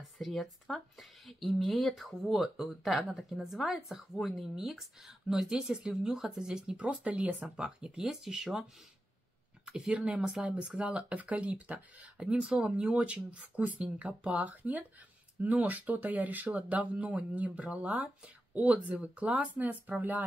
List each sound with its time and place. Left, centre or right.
0.2 s speech: centre; by 7.5 s right
7.5 s speech: centre
9.7 s speech: right